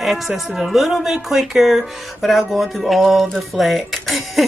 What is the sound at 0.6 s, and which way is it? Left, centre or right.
Speech, centre.